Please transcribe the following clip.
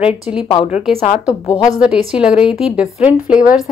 Red chilli powder के साथ, तो बहुत ज़्यादा टेस्टी लग रही थी। Different flavours.